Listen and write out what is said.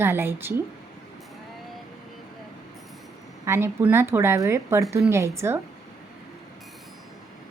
घालायची आणि पुन्हा थोडा वेळ परतून घ्यायचं.